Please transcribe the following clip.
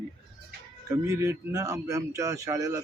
कमी रेटनं आमच्या शाळेला.